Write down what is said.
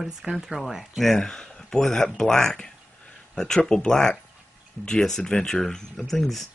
What it's going to throw at you. Yeah. Boy, that black, that triple black GS Adventure, them things.